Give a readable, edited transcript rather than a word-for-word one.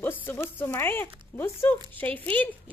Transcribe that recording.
بصوا بصوا معايا، بصوا شايفين؟